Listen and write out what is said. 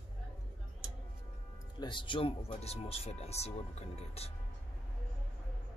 Let's jump over this MOSFET and see what we can get.